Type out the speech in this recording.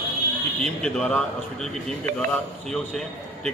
की टीम के द्वारा, हॉस्पिटल की टीम के द्वारा सहयोग से।